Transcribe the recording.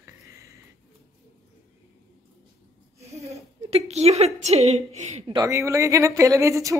এটা কি হচ্ছে? ডগিগুলোকে এখানে ফেলে দিয়েছে।